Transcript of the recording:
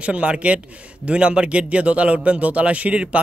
Market 2 number gate দিয়ে দোতলা উঠবেন, দোতলা সিঁড়ির।